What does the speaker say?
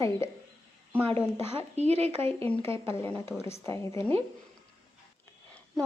Side ಮಾಡುವಂತಹ ಹೀರೆಕಾಯಿ ಎಣ್ಗಾಯಿ ಪಲ್ಯನ ತೋರಿಸ್ತಾ ಇದ್ದೀನಿ.